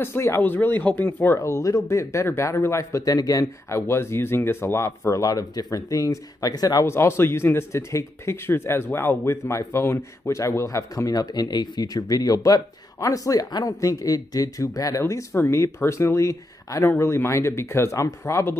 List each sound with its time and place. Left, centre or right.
0.0 s speech: left
0.4 s speech: left
1.2 s speech: left
3.6 s speech: left
5.2 s speech: left
6.9 s speech: left
9.3 s speech: left
11.1 s speech: left
17.0 s speech: left